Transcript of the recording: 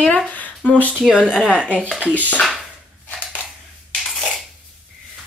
Most jön rá egy kis